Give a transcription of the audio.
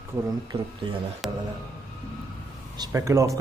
Ko'rinib turibdi yana. Mana. Shpaklovka.